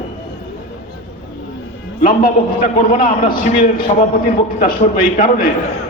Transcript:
লম্বা বক্তৃতা করবো না, আমরা শিবিরের সভাপতির বক্তৃতা শুনবো এই কারণে।